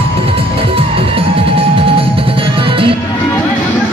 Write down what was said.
(no speech)